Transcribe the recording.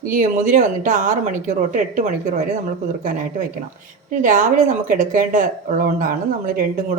ഈ മുതിര വന്നിട്ട് 6 മണിക്കൂർ തൊട്ട് 8 മണിക്കൂർ വരെ നമ്മൾ കുതിർക്കാനായിട്ട് വെക്കണം. പിന്നെ രാവിലെ നമുക്ക് എടുക്കേണ്ട ഉള്ളതുകൊണ്ടാണ് നമ്മൾ രണ്ടും കൂടെ.